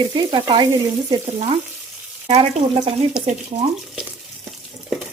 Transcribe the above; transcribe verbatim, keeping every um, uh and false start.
இருக்குது. இப்போ காய்கறி வந்து சேர்த்துடலாம். கேரட்டு, உருளைக்கிழங்கு இப்போ சேர்த்துக்குவோம்.